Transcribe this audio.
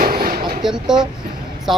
अत्यंत.